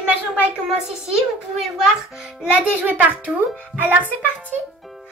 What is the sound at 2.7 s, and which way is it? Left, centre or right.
A child's voice, right.